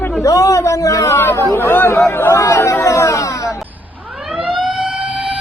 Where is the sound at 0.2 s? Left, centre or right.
Left.